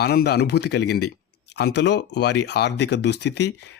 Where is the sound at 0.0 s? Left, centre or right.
Left.